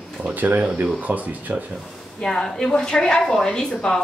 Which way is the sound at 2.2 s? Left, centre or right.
Centre.